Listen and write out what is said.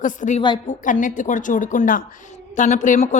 స్త్రీ వైపు కన్నెత్తి కూడా చూడకుండా తన ప్రేమ.